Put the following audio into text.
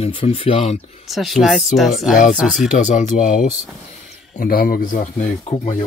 In 5 Jahren. Zerschleißt das einfach. Ja, so sieht das also aus. Und da haben wir gesagt, nee, guck mal hier.